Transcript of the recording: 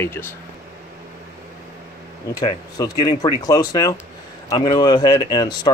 Pages. Okay, so it's getting pretty close now. I'm going to go ahead and start.